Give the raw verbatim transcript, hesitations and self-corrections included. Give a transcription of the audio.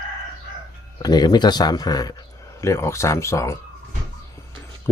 อันนี้ก็มีแต่สามห้า เลขออกสามสอง